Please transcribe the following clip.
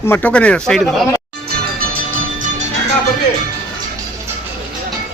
Token side.